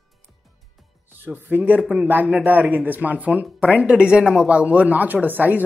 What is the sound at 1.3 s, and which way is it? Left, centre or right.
Speech, right.